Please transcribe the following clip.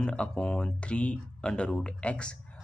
Upon 3 under root x.